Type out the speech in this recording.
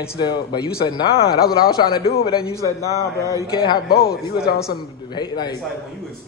Still, but you said nah. That's what I was trying to do. But then you said nah, bro. You can't have both. You was on some hate, like. It's like when you.